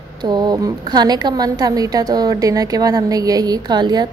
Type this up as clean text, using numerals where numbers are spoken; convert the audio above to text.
तो खाने का मन था मीठा, तो डिनर के बाद हमने यही खा लिया।